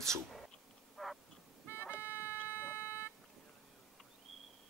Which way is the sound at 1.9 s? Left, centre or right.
Left.